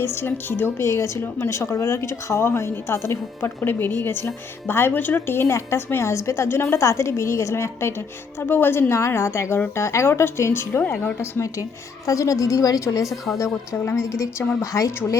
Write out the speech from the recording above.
এসেছিলাম, খিদেও পেয়ে গেছিলো, মানে সকালবেলা কিছু খাওয়া হয়নি, তাড়াতাড়ি হুটপাট করে বেরিয়ে গেছিলাম। ভাই বলছিলো ট্রেন 1টার সময় আসবে, তার জন্য আমরা তাড়াতাড়ি বেরিয়ে গেছিলাম, একটাই ট্রেন। তারপর বলছে না রাত 11টার ট্রেন ছিল, 11টার সময় ট্রেন, তার জন্য দিদির বাড়ি চলে এসে খাওয়া দাওয়া করতে লাগলাম। এদিকে দেখছি আমার ভাই চলে।